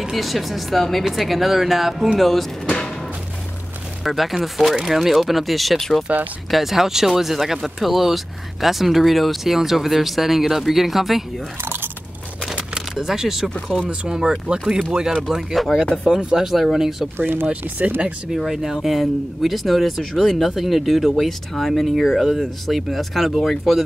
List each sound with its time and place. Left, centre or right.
0.1 s speech: centre
4.0 s speech: centre
6.1 s speech: right
6.5 s speech: centre
12.9 s speech: centre
13.8 s speech: centre
15.5 s speech: centre
16.1 s speech: right
16.4 s speech: centre
17.2 s speech: right
17.5 s speech: right
18.4 s speech: centre